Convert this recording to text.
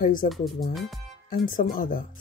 Is a good one, and some other.